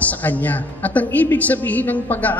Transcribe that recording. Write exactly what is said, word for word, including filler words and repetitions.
Sa Kanya. At ang ibig sabihin ng pag